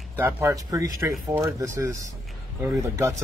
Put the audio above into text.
That part's pretty straightforward. This is literally the guts.